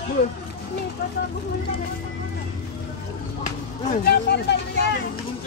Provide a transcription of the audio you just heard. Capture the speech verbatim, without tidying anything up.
Nih, foto.